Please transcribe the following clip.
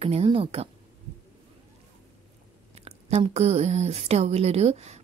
നോക്കാം. നമുക്ക് സ്റ്റൗവിലൊരു